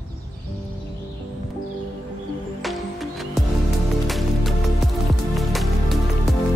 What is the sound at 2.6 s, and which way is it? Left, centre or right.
Music, centre.